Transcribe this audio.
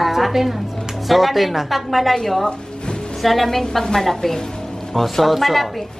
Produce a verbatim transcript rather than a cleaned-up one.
Suotin na. Salamin Suotin na. Pag malayo, salamin pag malapit. Oh, suot, Pag malapit,